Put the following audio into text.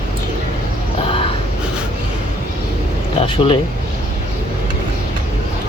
এটা আসলে।